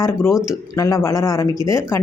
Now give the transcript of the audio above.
Hair growth நல்லா வளர ஆரம்பிக்குது.